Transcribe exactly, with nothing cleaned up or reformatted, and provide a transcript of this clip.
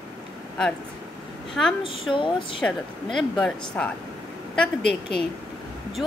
अर्थ, हम सौ शरद मतलब साल तक देखें। जो।